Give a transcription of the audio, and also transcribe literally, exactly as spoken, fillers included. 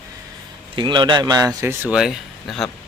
ถึงเราได้มาสวยๆนะครับ